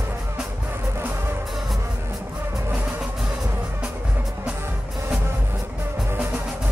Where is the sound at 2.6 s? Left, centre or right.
Right.